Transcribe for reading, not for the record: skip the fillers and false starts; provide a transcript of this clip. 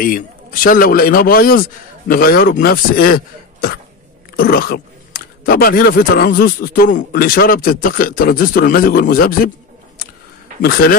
عشان لو لقيناه بايظ نغيره بنفس إيه الرقم. طبعا هنا في ترانزستور، الإشارة بتتقي ترانزستور المزج والمذبذب من خلال.